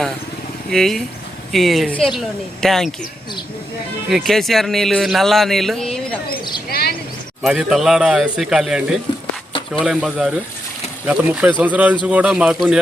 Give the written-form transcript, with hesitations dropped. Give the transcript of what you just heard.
ఈ ట్యాంకి, ఈ కేసీఆర్ నీళ్ళు, నల్లా నీళ్ళు. మాది తల్లాడ ఎస్సీ కాలనీ అండి, శివాలయం బజారు. గత 30 సంవత్సరాల నుంచి కూడా మాకు.